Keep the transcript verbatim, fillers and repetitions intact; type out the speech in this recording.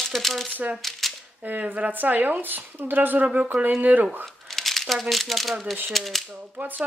Te palce, wracając, od razu robią kolejny ruch. Tak więc naprawdę się to opłaca.